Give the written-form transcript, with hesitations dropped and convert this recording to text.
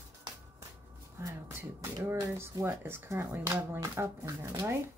Pile 2 viewers, what is currently leveling up in their life?